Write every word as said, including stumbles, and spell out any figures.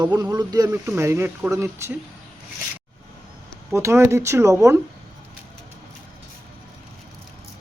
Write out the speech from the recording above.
লবণ হলুদ দিয়ে আমি একটু ম্যারিনেট করে নিচ্ছি। প্রথমে দিচ্ছি লবণ।